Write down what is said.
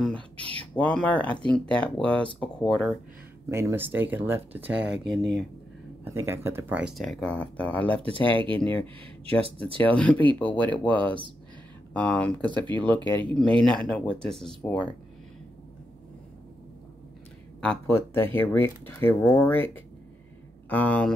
Walmart. I think that was a quarter. Made a mistake and left the tag in there. I think I cut the price tag off, though. I left the tag in there just to tell the people what it was. Because if you look at it, you may not know what this is for. I put the Heroic.